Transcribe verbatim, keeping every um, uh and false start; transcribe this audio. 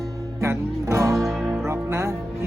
กันดอกหรอกนะ